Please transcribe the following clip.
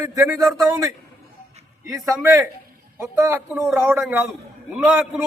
దేనికి జరుగుతూ ఉంది? ఈ సమ్మె కొత్త హక్కులు రావడం కాదు, ఉన్న హక్కులు.